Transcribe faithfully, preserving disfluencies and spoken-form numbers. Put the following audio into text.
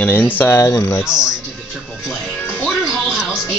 On the inside, and let's Into the triple play. Order Whole House.